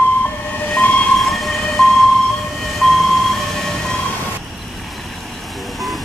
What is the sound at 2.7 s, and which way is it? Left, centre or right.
Vehicle, centre.